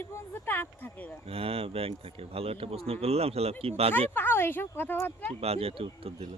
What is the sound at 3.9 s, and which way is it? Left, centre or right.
Speech, left.